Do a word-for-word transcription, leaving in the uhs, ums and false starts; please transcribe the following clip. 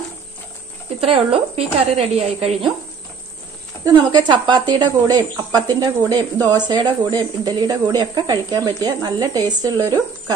ഇത്രയേ ഉള്ളൂ. ഈ കറി റെഡിയായി കഴിഞ്ഞു. ഇത് നമുക്ക് ചപ്പാത്തിയുടെ കൂടെയും അപ്പത്തിന്റെ കൂടെയും ദോശയുടെ കൂടെയും ഇഡ്ഡലിയുടെ കൂടെയും ഒക്കെ കഴിക്കാൻ പറ്റിയ നല്ല ടേസ്റ്റുള്ളൊരു.